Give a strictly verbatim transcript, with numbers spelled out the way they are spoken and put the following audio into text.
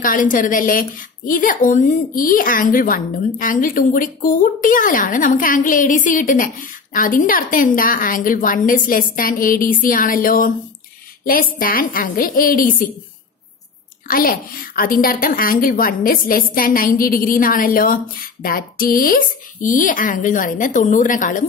ക്കാളും ചെറുതല്ലേ? ഇത് ഒന്ന് ഈ ആംഗിൾ വണ്ണും ആംഗിൾ ടൂം കൂടി കൂട്ടിയാലാണ് നമുക്ക് angle A D C കിട്ടുന്നത്. അതിന്റെ അർത്ഥം എന്താ? Angle one is less than A D C ആണല്ലോ, less than angle A D C അല്ലെ? അതിന്റെ അർത്ഥം angle one is less than ninety degree എന്നാണല്ലോ. That is ഈ ആംഗിൾ എന്ന് പറയുന്നത് തൊണ്ണൂറിനെക്കാളും.